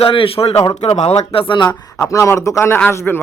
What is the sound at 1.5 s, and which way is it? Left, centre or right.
Speech, left.